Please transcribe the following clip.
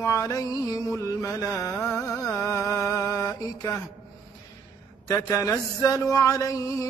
عليهم الملائكة. تتنزل عليهم.